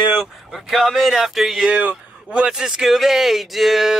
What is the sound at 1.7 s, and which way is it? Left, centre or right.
Speech, right.